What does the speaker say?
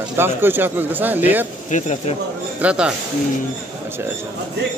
تَہہ کٔژ چھِ اَتھ منٛز گژھان لیَر؟ ترٛےٚ، ترٛےٚ، ترٛےٚ۔ ترٛےٚ تَہہ؟ اچھا، اچھا۔